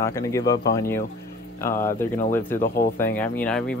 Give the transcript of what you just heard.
Not going to give up on you. They're going to live through the whole thing. I mean, I've even